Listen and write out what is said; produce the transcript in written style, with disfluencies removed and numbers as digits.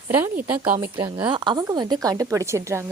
ராணியை தான் காமிக்கிறாங்க. அவங்க வந்து கண்டுபிடிச்சிடுறாங்க.